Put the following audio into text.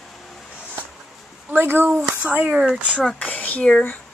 Lego fire truck here.